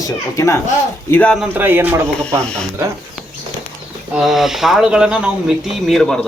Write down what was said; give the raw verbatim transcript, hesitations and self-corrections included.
ಓಕೆನಾ? ಇದಾದ ನಂತರ ಏನು ಮಾಡ್ಬೇಕಪ್ಪ ಅಂತಂದ್ರೆ, ಆ, ಕಾಳುಗಳನ್ನ ನಾವು ಮಿತಿ ಮೀರಬಾರ್ದು.